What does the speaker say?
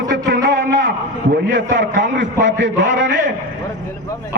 భవిష్యత్తు ఉండాలన్నా వైఎస్ఆర్ కాంగ్రెస్ పార్టీ ద్వారానే.